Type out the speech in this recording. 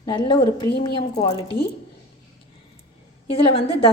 நல்ல ஒரு premium quality. இதில் வந்து.